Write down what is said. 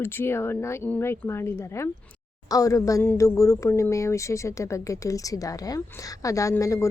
ಗುರೂಜಿ ಅವ್ರನ್ನ ಇನ್ವೈಟ್ ಮಾಡಿದ್ದಾರೆ. ಅವರು ಬಂದು ಗುರುಪೂರ್ಣಿಮೆಯ ವಿಶೇಷತೆ ಬಗ್ಗೆ ತಿಳಿಸಿದ್ದಾರೆ. ಅದಾದಮೇಲೆ.